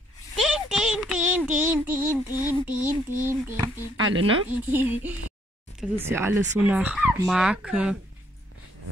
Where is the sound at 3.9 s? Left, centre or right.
Right.